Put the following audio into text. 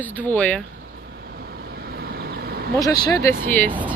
Ось двоє. Може, ще десь є.